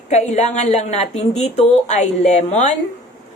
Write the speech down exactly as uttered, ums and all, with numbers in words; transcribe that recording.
Kailangan lang natin dito ay lemon,